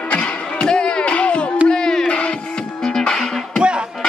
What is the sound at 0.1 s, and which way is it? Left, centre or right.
Music, left.